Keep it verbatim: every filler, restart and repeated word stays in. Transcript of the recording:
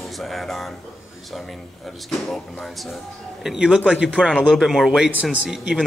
To add on. So, I mean, I just keep an open mindset. And you look like you put on a little bit more weight since even